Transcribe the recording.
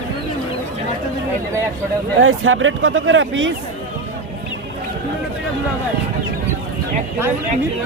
এই সেপারেট কত করে পিস?